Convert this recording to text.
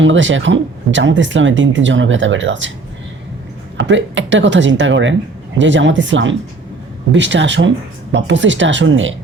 বাংলাদেশে এখন জামাত ইসলামের দিন দিন জনপ্রিয়তা বেড়ে যাচ্ছে। আপনি একটা কথা চিন্তা করেন যে জামাত ইসলাম 20টা আসন বা 25টা আসন নিয়ে।